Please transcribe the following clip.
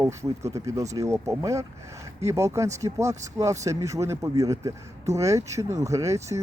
Швидко та підозріло помер. І Балканський пакт склався між, ви не повірите, Туреччиною, Грецією.